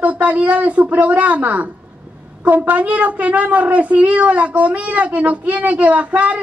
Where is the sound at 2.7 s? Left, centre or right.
Right.